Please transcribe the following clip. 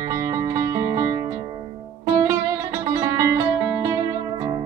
(no speech)